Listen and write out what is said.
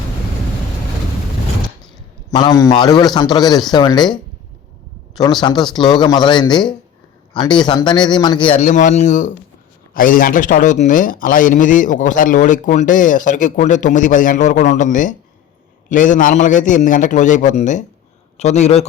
మనం మాడుగుల సంతలోకి అయితే వచ్చామండి. చూడండి, సంత స్లోగా మొదలైంది. అంటే ఈ సంత అనేది మనకి ఎర్లీ మార్నింగ్ 5 గంటలకు స్టార్ట్ అవుతుంది. అలా 8, ఒక్కొక్కసారి లోడ్ ఎక్కువ ఉంటే, సరుకు ఎక్కువ ఉంటే 9-10 గంటల వరకు కూడా ఉంటుంది. లేదు నార్మల్గా అయితే 8 గంటలకు క్లోజ్ అయిపోతుంది. చూద్దాం ఈరోజు.